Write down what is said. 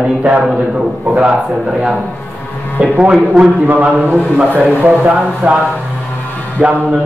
All'interno del gruppo. Grazie Andrea. E poi ultima ma non ultima per importanza, abbiamo una